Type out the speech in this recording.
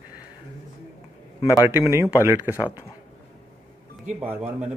मैं पार्टी में नहीं हूँ, पायलट के साथ हूँ। देखिए, बार बार मैंने।